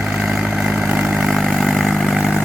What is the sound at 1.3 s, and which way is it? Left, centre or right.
Vehicle, centre.